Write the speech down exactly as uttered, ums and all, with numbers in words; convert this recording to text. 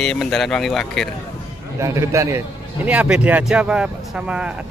Mendalan Wangi Wagir. Dangdutan ya. Ini A B D aja apa sama?